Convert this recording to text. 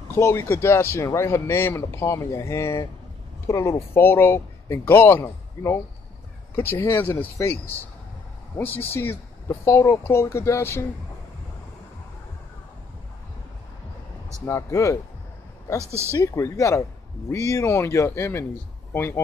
Khloe Kardashian, write her name in the palm of your hand, put a little photo, and guard him. You know, put your hands in his face. Once you see the photo of Khloe Kardashian, it's not good. That's the secret. You got to read on your enemies, on